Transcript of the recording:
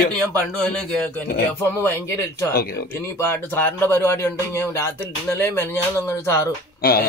ഞാൻ പണ്ട് മുതലേ കേൾക്കാം. എനിക്ക് FM ഭയങ്കര ഇഷ്ടമാണ്. ഇനി പാട്ട് സാറിന്റെ പരിപാടി ഉണ്ടെങ്കിൽ ഞാൻ രാത്രി ഇന്നലെ മെനഞ്ഞാന്നങ്ങനെ സാറ്.